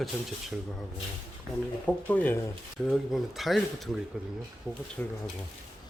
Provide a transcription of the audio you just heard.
전체 철거하고, 그다음에 여기 복도에 여기 보면 타일 붙은 거 있거든요. 그거 철거하고.